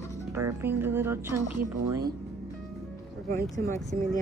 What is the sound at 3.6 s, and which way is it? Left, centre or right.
Speech, centre.